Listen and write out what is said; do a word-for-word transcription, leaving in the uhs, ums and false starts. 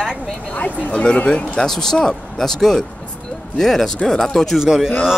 Maybe a little bit. A little bit. That's what's up. That's good. It's good. Yeah, that's good. I thought you was gonna be. Uh,